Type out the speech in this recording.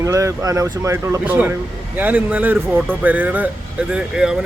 നിങ്ങൾ അനാവശ്യമായിട്ടുള്ള പ്രോഗ്രാം. ഞാൻ ഇന്നലെ ഒരു ഫോട്ടോ പെരേരയുടെ ഇത് അവൻ.